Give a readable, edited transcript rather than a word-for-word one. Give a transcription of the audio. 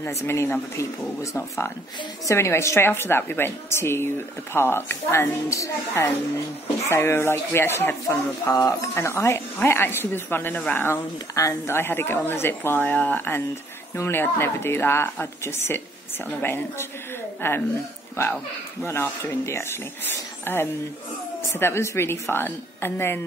There's a million other people, was not fun. So anyway, straight after that we went to the park, and so like we actually had fun in the park, and I actually was running around and I had to go on the zip wire, and normally I'd never do that. I'd just sit on the bench, well, run after Indy actually. So that was really fun. And then